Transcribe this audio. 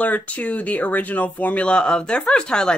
To the original formula of their first highlighter.